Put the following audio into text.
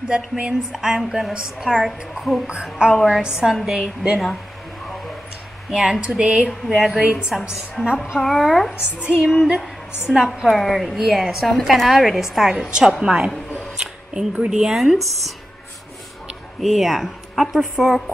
That means I'm gonna start cook our Sunday dinner. Yeah, and today we are going to eat some snapper, steamed snapper. Yeah, so I'm gonna already start to chop my ingredients. Yeah, I prefer.